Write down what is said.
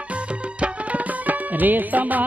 रेशम।